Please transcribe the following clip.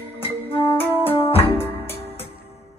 (no speech)